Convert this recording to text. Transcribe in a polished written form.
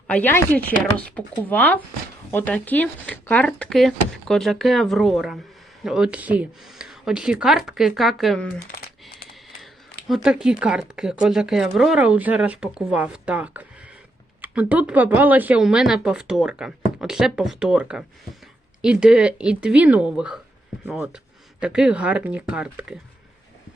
А я ще розпакував отакі картки Козаки Аврора. Оці. Оці картки, як. Отакі картки Козаки Аврора вже розпакував. Так. Тут попалася у мене повторка. Оце повторка. І дві нових. От. Такі гарні картки.